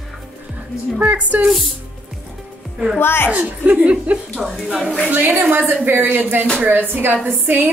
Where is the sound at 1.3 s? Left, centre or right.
Right.